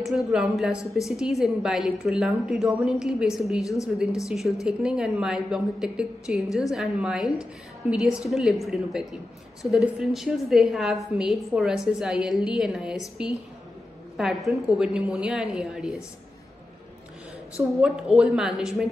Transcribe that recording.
Ground glass opacities in bilateral lung, predominantly basal regions with interstitial thickening and mild bronchiectatic changes and mild mediastinal lymphadenopathy. So the differentials they have made for us is ILD, NISP pattern, COVID pneumonia and ARDS. So what all management